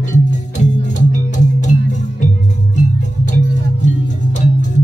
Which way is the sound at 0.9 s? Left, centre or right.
Left.